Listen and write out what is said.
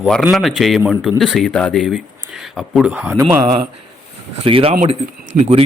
వర్ణన చేయమంటుంది సీతాదేవి. అప్పుడు హనుమ శ్రీరాముడి గురించి.